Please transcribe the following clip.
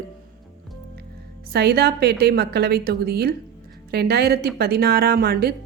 சைதாப்பேட்டை மக்களவைத் தொகுதியில் 2016ஆம் ஆண்டு.